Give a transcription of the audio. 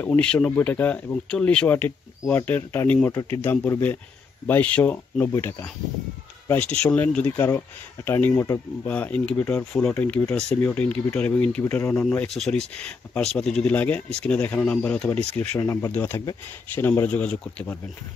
1990 টাকা এবং 40 ওয়াটের টার্নিং মোটরটির দাম পড়বে 2290 টাকা। প্রাইসটি শুনলেন। যদি কারো টার্নিং মোটর বা incubator, full auto incubator, semi auto incubator এবং ইনকিউবেটর অন্যান্য অ্যাক্সেসরিজ পার্টসপাতি যদি লাগে, স্ক্রিনে দেখানো নাম্বারে অথবা ডিসক্রিপশনে নাম্বার দেওয়া থাকবে, সেই নাম্বারে যোগাযোগ করতে পারবেন।